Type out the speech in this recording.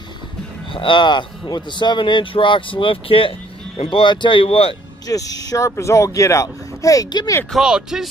With the 7-inch Roxx lift kit. And boy, I tell you what, just sharp as all get out. Hey, give me a call.